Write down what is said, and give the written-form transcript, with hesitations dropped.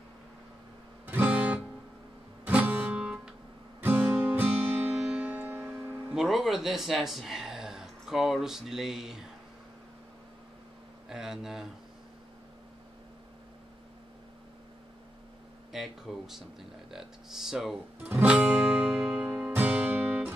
Moreover, this has chorus delay and echo, something like that. So.